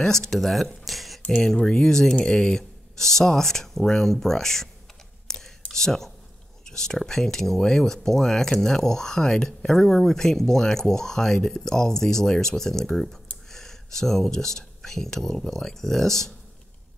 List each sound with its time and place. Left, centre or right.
0.0 s speech: centre
1.2 s speech: centre
5.7 s speech: centre